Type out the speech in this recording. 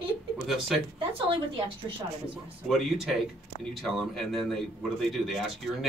Well, they'll say, That's only with the extra shot of espresso. What do you take? And you tell them, and then what do they do? They ask your name.